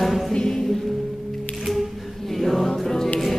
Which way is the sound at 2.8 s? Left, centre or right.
Centre.